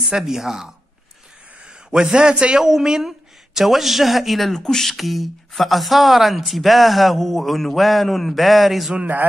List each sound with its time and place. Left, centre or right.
0.0 s speech: centre
4.6 s speech: centre